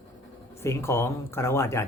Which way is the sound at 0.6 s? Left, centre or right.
Centre.